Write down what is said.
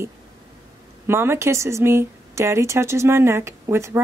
Mama kisses me, Daddy touches my neck with